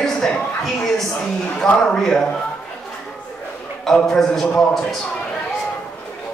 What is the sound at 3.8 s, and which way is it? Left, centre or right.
Speech, centre.